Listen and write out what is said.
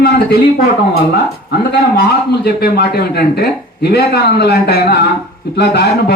మనకు తెలియకపోవటం వల్ల, అందుకని మహాత్ములు చెప్పే మాట ఏమిటంటే, వివేకానంద లాంటి ఆయన ఇట్లా దారిని.